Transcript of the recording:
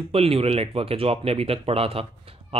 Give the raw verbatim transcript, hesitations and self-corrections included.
Simple neural network है जो आपने अभी तक पढ़ा था।